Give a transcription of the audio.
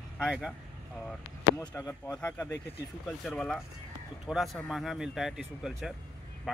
आएगा। और ऑलमोस्ट अगर पौधा का देखें टिश्यू कल्चर वाला तो थोड़ा सा महंगा मिलता है टिश्यू कल्चर।